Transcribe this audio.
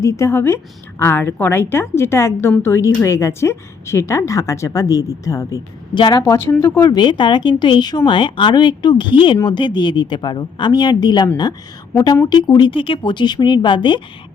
দিতে হবে। আর কড়াইটা যেটা একদম তৈরি হয়ে গেছে সেটা ঢাকা চাপা দিয়ে দিতে হবে। যারা পছন্দ করবে তারা কিন্তু এই সময় আরও একটু ঘি এর মধ্যে দিয়ে দিতে পারো, আমি আর দিলাম না। মোটামুটি 20 থেকে 25 মিনিট বাদে।